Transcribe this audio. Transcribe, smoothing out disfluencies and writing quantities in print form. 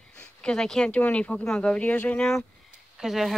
Because I can't do any Pokemon Go videos right now. Because I